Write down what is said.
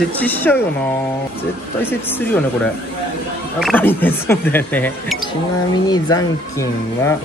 設置しちゃうよな。絶対設置するよね、これ。やっぱりね、そうだよね。ちなみに残金は。